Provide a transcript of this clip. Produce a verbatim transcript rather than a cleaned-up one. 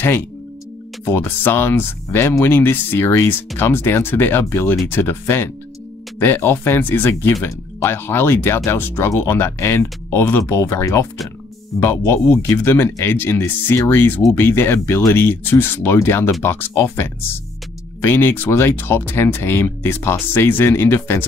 Team. For the Suns, them winning this series comes down to their ability to defend. Their offense is a given. I highly doubt they'll struggle on that end of the ball very often. But what will give them an edge in this series will be their ability to slow down the Bucks' offense. Phoenix was a top ten team this past season in defensive